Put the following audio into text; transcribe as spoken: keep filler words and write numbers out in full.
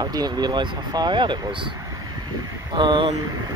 I didn't realise how far out it was. Um.